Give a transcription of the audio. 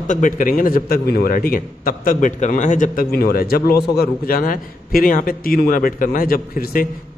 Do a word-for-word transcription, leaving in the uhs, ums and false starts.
तक वेट करेंगे ना जब तक विन हो रहा है, ठीक है, तब तक वेट करना है जब तक विन हो रहा है। जब लॉस होगा रुक जाना है, फिर यहाँ पे तीन गुना वेट करना है जब फिर से।